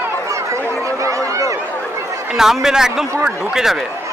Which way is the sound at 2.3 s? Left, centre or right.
Centre.